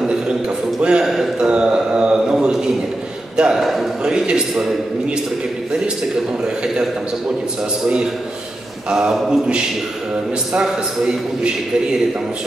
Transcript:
Рынков, и б, это новых денег. Да, правительство, министры-капиталисты, которые хотят там заботиться о своих будущих местах, о своей будущей карьере там и все.